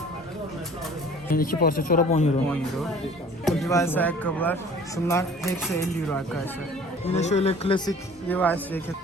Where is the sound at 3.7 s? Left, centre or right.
Centre.